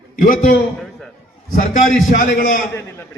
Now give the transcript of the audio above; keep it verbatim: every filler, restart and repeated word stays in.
ಇವತ್ತು ಸರ್ಕಾರಿ ಶಾಲೆಗಳ.